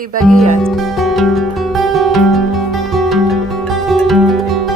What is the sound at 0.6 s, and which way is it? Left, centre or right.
Music, centre.